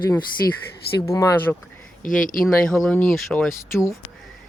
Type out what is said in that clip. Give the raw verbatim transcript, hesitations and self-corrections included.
Крім всіх, всіх бумажок, є і найголовніше ось T Ü V.